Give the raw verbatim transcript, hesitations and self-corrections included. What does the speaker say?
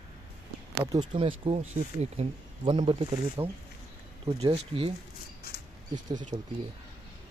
अब दोस्तों मैं इसको सिर्फ एक वन नंबर पे कर देता हूँ, तो जस्ट ये इस तरह से चलती है।